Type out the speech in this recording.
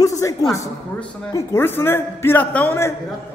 Curso ou sem curso? Ah, com curso, né? Com curso, né? Piratão, né? Piratão.